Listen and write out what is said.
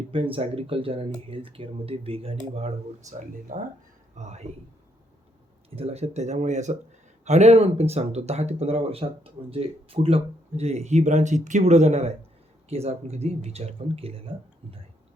Defence, agriculture आणि health केअरमध्ये वेगाने वाढ होत चाललेला आहे. इथं लक्षात, त्याच्यामुळे याचं 101 पण सांगतो, 10 ते 15 वर्षात म्हणजे कुठलं, म्हणजे ही ब्रांच इतकी पुढं जाणार आहे की याचा आपण कधी विचार पण केलेला नाही.